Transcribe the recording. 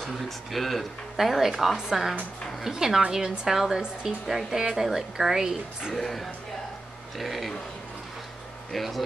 Looks good. They look awesome. You cannot even tell those teeth right there. They look great. Yeah. Dang. Yeah, I was like.